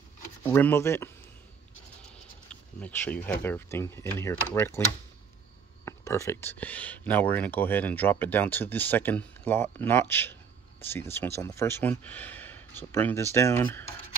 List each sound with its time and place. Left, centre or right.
0.4 s speech: centre
2.5 s speech: centre
5.9 s speech: centre